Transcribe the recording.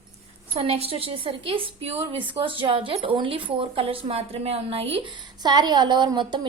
So next వచ్చేసరికి pure viscose georgette, only 4 colours మాత్రమే ఉన్నాయి. శారీ ఆల్ ఓవర్ మొత్తం.